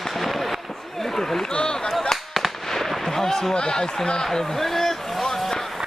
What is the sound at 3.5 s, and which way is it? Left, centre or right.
A man's voice, left.